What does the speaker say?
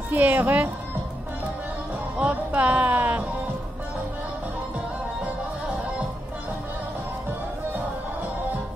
Fiere. Hoppa.